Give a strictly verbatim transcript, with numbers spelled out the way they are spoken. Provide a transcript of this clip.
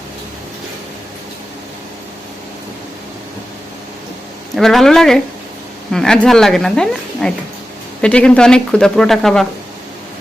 এবার ভালো লাগে? হুম, আর ঝাল লাগে না, তাই না? এই তো। পেটে কিন্তু অনেক ক্ষুধা, পুরোটা খাবা।